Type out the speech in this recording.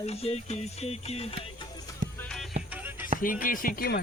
शेकी शेकी. शिकी शिकी म्हण.